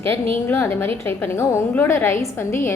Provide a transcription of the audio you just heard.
நீங்களும் அதே மாதிரி ட்ரை பண்ணுங்கள். உங்களோட ரைஸ் வந்து